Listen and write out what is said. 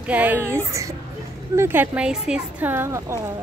Guys, look at my sister. Oh.